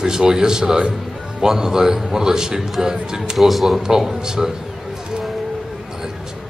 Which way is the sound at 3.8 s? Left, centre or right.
Centre.